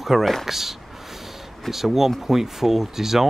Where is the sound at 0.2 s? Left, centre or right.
Centre.